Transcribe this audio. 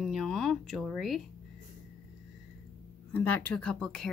Jewelry. And back to a couple